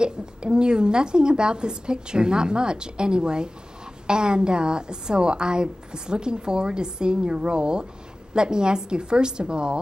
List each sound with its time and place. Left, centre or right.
0.0 s a woman's voice: right